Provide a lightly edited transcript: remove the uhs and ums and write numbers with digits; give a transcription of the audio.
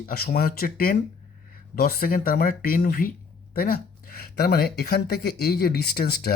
আর সময় হচ্ছে 10 সেকেন্ড, তার মানে 10 ভি, তাই না? তার মানে এখান থেকে এই যে ডিস্টেন্সটা।